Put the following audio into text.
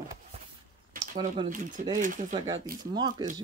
What I'm going to do today, since I got these markers,